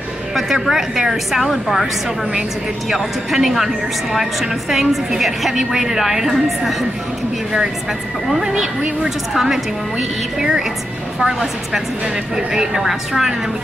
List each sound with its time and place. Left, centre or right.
0.5 s speech: centre
1.5 s a woman's voice: centre
2.9 s speech: centre
8.3 s speech: centre
12.4 s speech: centre